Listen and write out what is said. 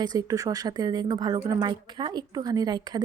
একটু সরষা তেল দিয়ে একদম ভালো করে মাইখা একটুখানি রাইখা।